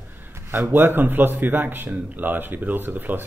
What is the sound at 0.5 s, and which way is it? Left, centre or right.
A man's voice, right.